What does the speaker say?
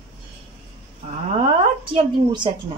أطيب المساكنه.